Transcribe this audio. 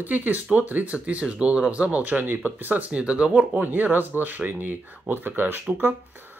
Платить ей 130 тысяч долларов за молчание и подписать с ней договор о неразглашении. Вот какая штука.